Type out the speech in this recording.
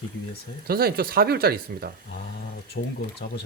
위해서요? 전사님 저 4배율짜리 있습니다. 아, 좋은 거 잡으셨.